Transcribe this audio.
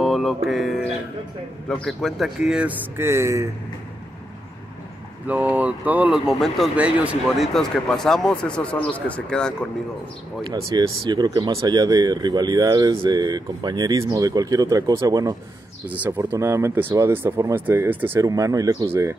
Lo que cuenta aquí es que todos los momentos bellos y bonitos que pasamos, esos son los que se quedan conmigo hoy. Así es, yo creo que más allá de rivalidades, de compañerismo, de cualquier otra cosa, bueno, pues desafortunadamente se va de esta forma este ser humano y lejos de